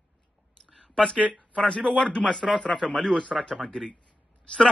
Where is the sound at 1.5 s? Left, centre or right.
Left.